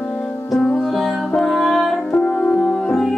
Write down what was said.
Tule varpuri.